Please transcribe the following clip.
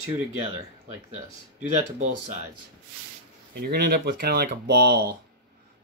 Two together like this. Do that to both sides. And you're going to end up with kind of like a ball.